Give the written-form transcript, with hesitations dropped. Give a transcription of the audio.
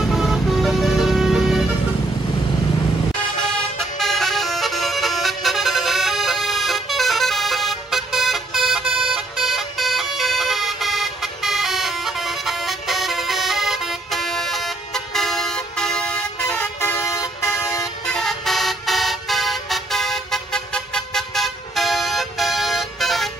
(no speech)